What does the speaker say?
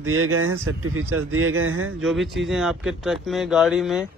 दिए गए हैं, सेफ्टी फीचर्स दिए गए हैं। जो भी चीज़ें आपके ट्रक में, गाड़ी में।